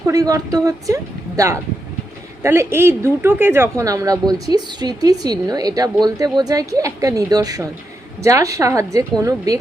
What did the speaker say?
আক্ষরিক অর্থ হচ্ছে দাগ। তাহলে এই দুটোকে যখন আমরা বলছি স্মৃতিচিহ্ন, এটা বলতে বোঝায় কি একটা নিদর্শন, যার সাহায্যে কোনো